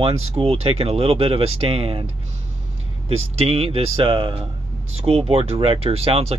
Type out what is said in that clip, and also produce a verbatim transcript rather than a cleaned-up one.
One school taking a little bit of a stand. This dean, this uh, school board director sounds like